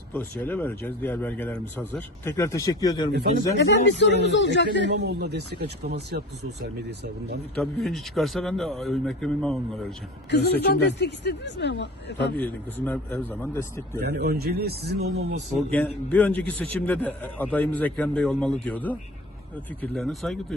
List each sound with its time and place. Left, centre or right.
0.1 s speech: centre
3.8 s speech: left
4.9 s speech: right
7.5 s a man's voice: centre
10.3 s speech: left
12.4 s speech: centre
14.0 s speech: right
15.7 s a man's voice: centre